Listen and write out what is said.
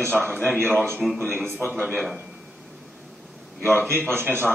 Shahrida ham yer olish mumkinligini isbotlab beradi. Yoki Toshkent.